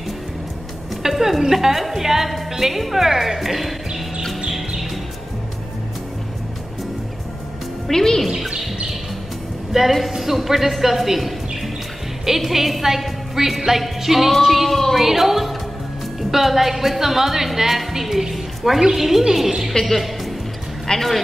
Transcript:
That's a nasty ass flavor. What do you mean? That is super disgusting. It tastes like chili cheese Fritos, but with some other nastiness. Why are you eating it? It's good. I know what it